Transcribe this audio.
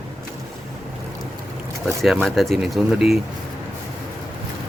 પછી આ માતાજીની ચૂંદડી.